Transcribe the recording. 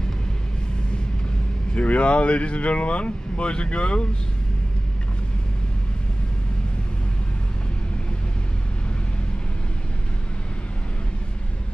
Here we are, ladies and gentlemen, boys and girls.